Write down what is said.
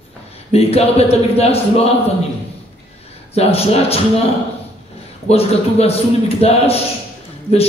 בעיקר בית המקדש זה לא האבנים, זה השראת שכינה, כמו שכתוב, ועשו לי מקדש.